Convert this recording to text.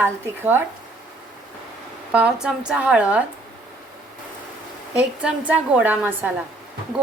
लाल तिखट, पाव चमचा हळद, 1 चमचा गोडा मसाला.